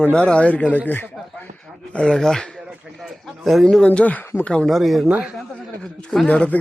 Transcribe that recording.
மணி நேரம் ஆயிருக்கு எனக்கு. அழகாக இன்னும் கொஞ்சம் 3/4 மணி நேரம் ஏறினா இந்த இடத்துக்கு.